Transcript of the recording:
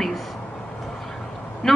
Non.